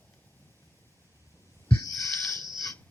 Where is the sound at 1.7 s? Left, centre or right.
Left.